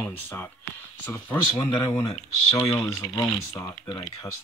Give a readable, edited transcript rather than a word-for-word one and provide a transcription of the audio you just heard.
Rolling stock. So the first one that I want to show y'all is the rolling stock that I custom.